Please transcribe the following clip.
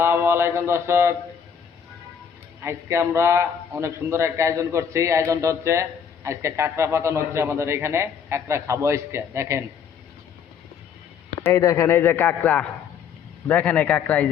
আসসালামু আলাইকুম দর্শক, আজকে আমরা অনেক সুন্দর একটা আয়োজন করছি। আয়োজনটা হচ্ছে আজকে কাঁকড়া পাকানো হচ্ছে আমাদের এখানে। কাঁকড়া খাবো আজকে। দেখেন, এই দেখেন, এই যে কাঁকড়া, দেখেন এই কাঁকড়া, এই।